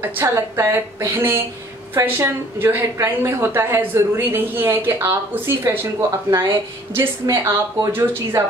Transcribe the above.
अच्छा लगता है पहने। फैशन जो है ट्रेंड में होता है, ज़रूरी नहीं है कि आप उसी फैशन को अपनाएं जिसमें आपको जो चीज़।